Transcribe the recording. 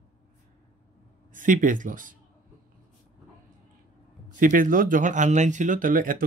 Seepage loss. Seepage loss যখন আনলাইন ছিল তাহলে এত।